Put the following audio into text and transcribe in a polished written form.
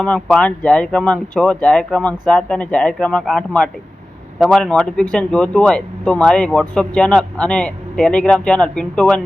ક્રમાંક 5, જાહેર ક્રમાંક 6, જાહેર ક્રમાંક 7 અને જાહેર ક્રમાંક 8 માટે તમારે નોટિફિકેશન જોઈતું હોય તો મારી વોટ્સઅપ ચેનલ અને Telegram channel Pintu one.